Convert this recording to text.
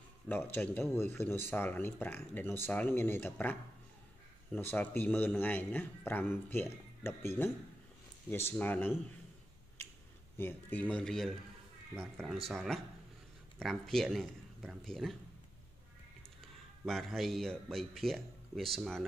ដកចេញទៅវាឃើញនៅសល់អានេះប្រាក់ដែលនៅសល់នេះមានន័យថាប្រាក់នៅសល់20000ហ្នឹងឯងណា5ភាគ12ហ្នឹងវាស្មើនឹងនេះ20000រៀលបាទប្រាក់នៅសល់ណា5ភាគនេះ5ភាគណាបាទហើយ3ភាគវាស្មើ។